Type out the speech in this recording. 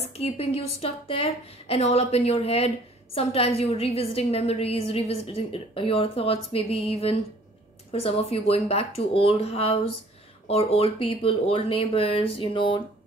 Keeping you stuck there and all up in your head. Sometimes you were revisiting memories, revisiting your thoughts, maybe even for some of you going back to old house or old people, old neighbors, you know,